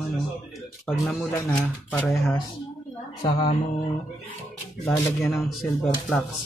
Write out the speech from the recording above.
Ano, pag namula na parehas, saka mo lalagyan ng silver flux.